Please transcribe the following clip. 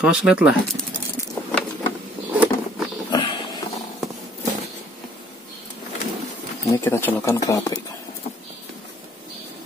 Koslet lah. Ini kita colokkan ke HP.